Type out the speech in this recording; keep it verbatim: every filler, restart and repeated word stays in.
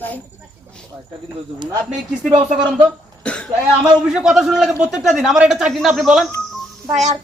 কয়েকটা দিন ধৈর্য ধরুন। আপনি কিস্তির ব্যবস্থা করেন তো। এ, আমার অফিসে কথা শোনা লাগে প্রত্যেকটা দিন। আমার এটা চাকরি না, আপনি বলেন। ভাই আর।